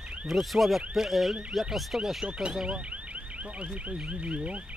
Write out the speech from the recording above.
Wrocławiak.pl. Jaka strona się okazała, to aż mnie to zdziwiło.